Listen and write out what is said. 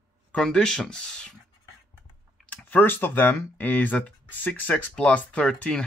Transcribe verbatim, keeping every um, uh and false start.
Conditions. First of them is that six x plus thirteen.